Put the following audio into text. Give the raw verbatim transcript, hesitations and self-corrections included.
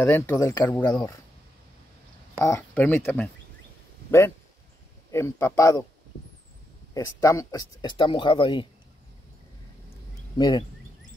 Adentro del carburador. Ah, permítame. ¿Ven? Empapado. Está, está mojado ahí. Miren.